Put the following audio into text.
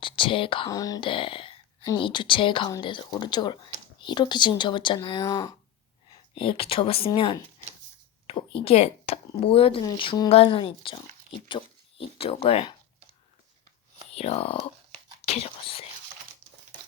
제일 가운데, 아니 이쪽 제일 가운데서 오른쪽으로 이렇게 지금 접었잖아요. 이렇게 접었으면 또 이게 딱 모여드는 중간선 있죠. 이쪽을 이렇게 접었어요.